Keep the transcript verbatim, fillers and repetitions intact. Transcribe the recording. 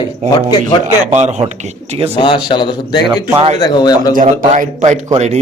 Hotcake, hotcake. আবার hotcake, ঠিক আছে? মাশাআল্লাহ দর্শক দেখেন, একটু সামনে দেখাবো ভাই আমরা কবুতরটা। যারা পাইট পাইট করে।